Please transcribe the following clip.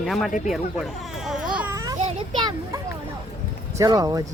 એના માટે પહેરવું પડે. ચલો હવે.